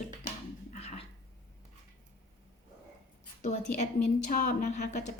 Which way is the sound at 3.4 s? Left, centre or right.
Left.